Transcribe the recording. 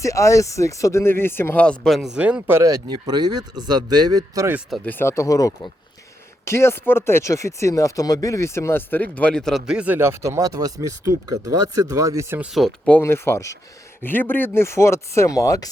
ASX 1.8 газ бензин, передній привід за 9300 10 року. Kia Sportage, офіційний автомобіль, 18 рік, 2 літра дизель, автомат 8-ступка, 22 800, повний фарш. Гібридний Ford C-Max.